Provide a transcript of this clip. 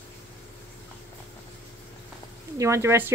You want the rest of